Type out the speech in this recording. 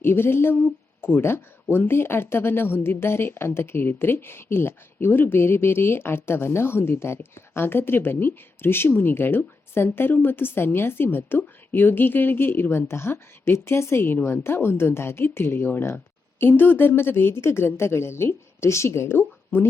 ಇವರೆಲ್ಲವೂ ಕೂಡ ಒಂದೇ ಅರ್ಥವನ್ನ ಹೊಂದಿದ್ದಾರೆ ಅಂತ ಕೇಳಿದ್ರೆ ಇಲ್ಲ, ಇವರು ಬೇರೆ ಬೇರೆಯೇ ಅರ್ಥವನ್ನ ಹೊಂದಿದ್ದಾರೆ. ಹಾಗಾದ್ರೆ ಬನ್ನಿ, ಋಷಿ ಮುನಿಗಳು, ಸಂತರು ಮತ್ತು ಸನ್ಯಾಸಿ ಮತ್ತು ಯೋಗಿಗಳಿಗೆ ಇರುವಂತಹ ವ್ಯತ್ಯಾಸ ಏನು ಅಂತ ಒಂದೊಂದಾಗಿ ತಿಳಿಯೋಣ. ಹಿಂದೂ ಧರ್ಮದ ವೇದಿಕ ಗ್ರಂಥಗಳಲ್ಲಿ ಋಷಿಗಳು, ಮುನಿ.